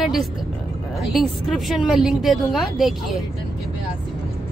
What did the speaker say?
Description में link दे दूंगा, देखिए।